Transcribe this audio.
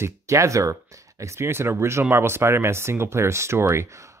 Together. Experience an original Marvel Spider-Man single-player story.